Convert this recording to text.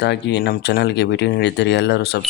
ನಮ್ಮ ಚಾನಲ್ಗೆ ಭೇಟಿ ನೀಡಿದ್ದೀರಿ ಎಲ್ಲರೂ.